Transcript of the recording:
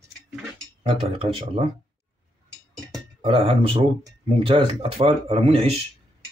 بهذه الطريقة ان شاء الله. راه هذا المشروب ممتاز للأطفال، راه منعش.